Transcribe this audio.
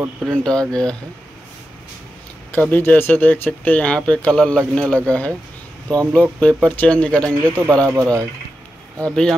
Print आ गया है। कभी जैसे देख सकते हैं यहाँ पे कलर लगने लगा है, तो हम लोग पेपर चेंज करेंगे तो बराबर आएगा। अभी।